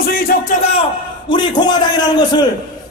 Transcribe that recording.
적자가 우리 공화당이라는 것을.